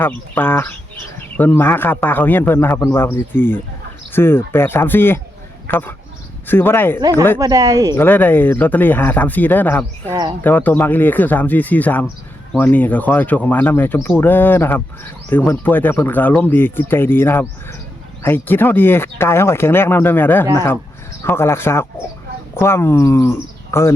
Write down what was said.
ครับปลา เพิ่นหมาคาปลาเขาเฮียนเพิ่นนะครับเพิ่นว่าเพิ่นสิซื้อ834ครับ ซื้อบ่ได้ เลยหาบ่ได้ ก็เลยได้ลอตเตอรี่534เด้อนะครับ จ้า แต่ว่าตัวมักอีหลีคือ3443วันนี้ก็ขอให้โชคหมานำแม่ชมพู่เด้อนะครับ ถึงเพิ่นป่วยแต่เพิ่นก็อารมณ์ดีจิตใจดีนะครับ ให้จิตเฮาดีกายเฮาก็แข็งแรงนำเด้อแม่เด้อนะครับเฮาก็รักษา ความ เอิ้น